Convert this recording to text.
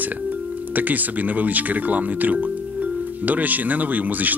Такий собі невеличкий рекламний трюк. До речі, не новий в музичному.